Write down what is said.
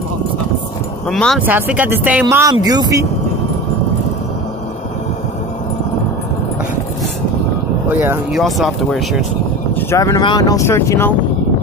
My mom's house. We got the same mom, Goofy. Oh yeah, you also have to wear shirts. Just driving around, no shirts, you know.